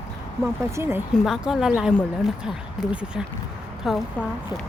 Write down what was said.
มองไปที่ไหนหิมะก็ละลายหมดแล้วนะคะ ดูสิคะ ท้องฟ้าสด